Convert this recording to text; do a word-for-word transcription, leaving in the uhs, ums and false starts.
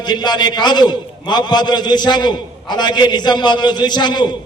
జిల్లానే కాదు, మహబూబాబాద్ లో చూశాము, అలాగే నిజామాబాద్ లో చూశాము.